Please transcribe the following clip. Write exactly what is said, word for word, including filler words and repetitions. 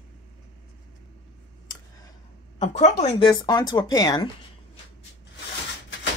I'm crumbling this onto a pan.